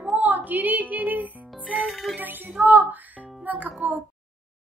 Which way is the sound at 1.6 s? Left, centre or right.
Right.